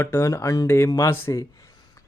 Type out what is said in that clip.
मटण, अंडे, मासे.